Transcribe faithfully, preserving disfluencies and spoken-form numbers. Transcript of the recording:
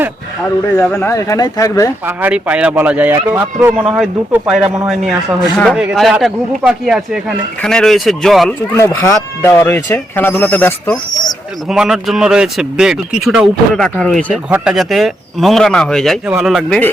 আর উড়ে যাবে না, এখানেই থাকবে। পাহাড়ি পায়রা বলা যায়। এক মাত্র মনে হয় দুটো পায়রা মনে হয় নিয়ে আসা হয়েছিল। আর একটা ঘুঘু পাখি আছে এখানে। এখানে রয়েছে জল, শুকনো ভাত দেওয়া রয়েছে, খেলাধুলাতে ব্যস্ত। ঘুমানোর জন্য রয়েছে বেড, কিছুটা উপরে রাখা রয়েছে ঘরটা যাতে নোংরা না হয়ে যায়, ভালো লাগবে।